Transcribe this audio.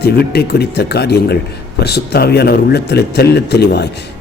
வீட்டை குறித்த காரியங்கள் பரிசுத்தாவியானவர் உள்ளத்தில் தெல்ல தெளிவாய்.